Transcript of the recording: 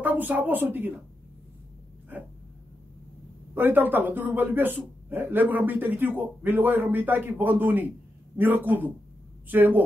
Tabu sa vosa oti kina. E? Nona italatala, curu i valeniveivesu, e? Levu ra beitaki tiko, veilewai ra beitaki, vakadonui ni ra kucu. Se qo.